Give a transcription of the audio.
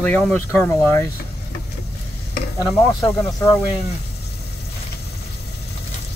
They almost caramelize. And I'm also going to throw in